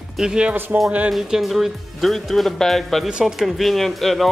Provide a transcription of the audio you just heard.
If you have a small hand, you can do it through the back, but it's not convenient at all.